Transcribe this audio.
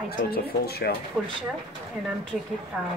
So it's a full shell. Full shell, and I'm